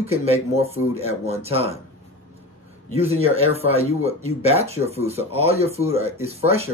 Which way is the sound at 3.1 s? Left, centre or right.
Centre.